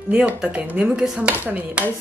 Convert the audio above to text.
寝よったけん眠気覚ますためにアイス。